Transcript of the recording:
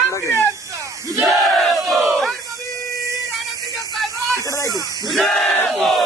तिकडे जायचं.